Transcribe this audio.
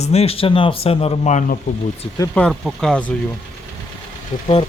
Знищена, все нормально по будці. Тепер показую. Тепер.